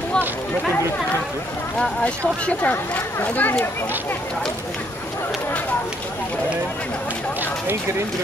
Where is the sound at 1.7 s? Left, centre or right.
Centre.